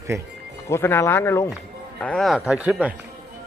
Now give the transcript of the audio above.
โอเคโฆษณาร้านนะลุง ถ่ายคลิปหน่อย